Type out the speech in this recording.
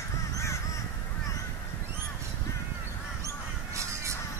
(no speech)